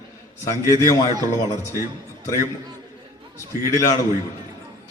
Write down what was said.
സാങ്കേതികമായിട്ടുള്ള വളർച്ചയും അത്രയും സ്പീഡിലാണ് പോയിക്കൊണ്ടിരിക്കുന്നത്.